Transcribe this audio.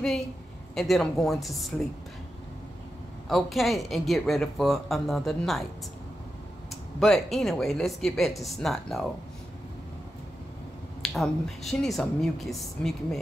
And then I'm going to sleep. Okay, and get ready for another night. But anyway, let's get back to Snotnose. She needs some mucus.